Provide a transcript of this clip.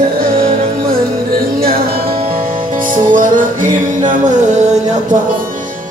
Tenang mendengar suara indah menyapa.